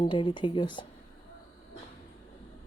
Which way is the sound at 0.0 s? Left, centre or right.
Centre.